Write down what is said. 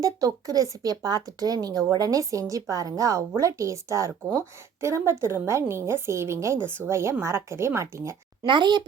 இந்த தொக்கு ரெசிபியை பார்த்துட்டு நீங்கள் உடனே செஞ்சு பாருங்கள், அவ்வளோ டேஸ்ட்டாக இருக்கும். திரும்ப திரும்ப நீங்கள் செய்வீங்க, இந்த சுவையை மறக்கவே மாட்டீங்க. நிறைய.